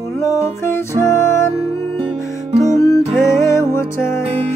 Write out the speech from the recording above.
หลอกให้ฉัน ทุ่มเทหัวใจ